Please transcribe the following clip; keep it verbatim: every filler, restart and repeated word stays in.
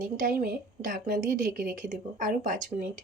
টাইমে ঢাকনা দিয়ে ঢেকে রেখে দেবো আরও পাঁচ মিনিট।